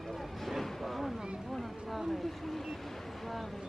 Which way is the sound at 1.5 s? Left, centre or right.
Centre.